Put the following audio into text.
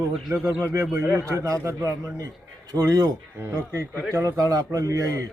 વડનગરમાં બે બહેનો છે નાગર બ્રાહ્મણની છોડીઓ, તો કે ચલો તાણ આપણે લઈ આવીએ.